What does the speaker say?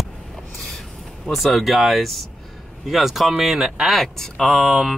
What's up, guys? You guys caught me in the act.